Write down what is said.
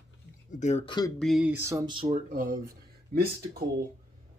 There could be some sort of mystical